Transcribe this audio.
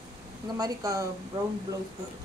இந்த மாதிரி brown blouse போட்டுக்கலாம்.